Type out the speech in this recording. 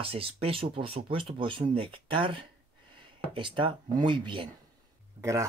Más espeso, por supuesto, pues un néctar está muy bien. Gracias.